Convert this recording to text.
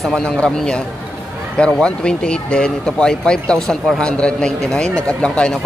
Naman ang RAM niya. Pero 128 din. Ito po ay 5,499. Nag-add lang tayo ng